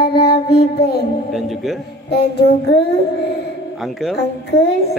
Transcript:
Ravi Band dan juga Uncle Uncle.